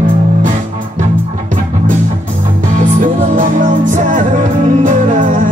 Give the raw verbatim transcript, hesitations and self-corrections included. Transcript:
It's been a long, long time that I.